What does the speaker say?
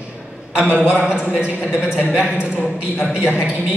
أما الورقة التي قدمتها الباحثة رقية حكيمي.